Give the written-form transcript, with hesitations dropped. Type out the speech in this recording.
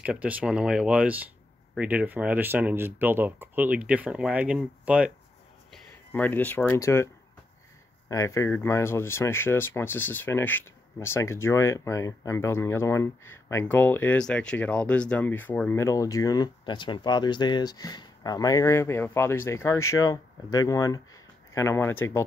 Kept this one the way it was, redid it for my other son, and just built a completely different wagon. But I'm already this far into it. I figured might as well just finish this. Once this is finished, my son can enjoy it. I'm building the other one. My goal is to actually get all this done before middle of June. That's when Father's Day is. My area, we have a Father's Day car show, a big one. I kind of want to take both.